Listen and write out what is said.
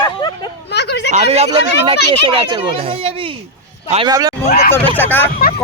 আমি ভাবলাম পিনাকি এসে গেছে বোধহয়। আমি ভাবলাম তোর চাকা।